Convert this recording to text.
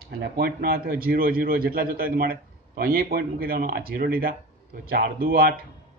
એટલે પોઈન્ટનો આ થયો 0 0, જેટલા જોતા હોય તો મળે. તો અહીંયા પોઈન્ટ મૂકી દેવાનો. આ 0 લીધા તો 4 દુ 8.